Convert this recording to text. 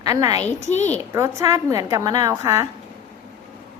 อันไหนที่รสชาติเหมือนกับมะนาวคะ?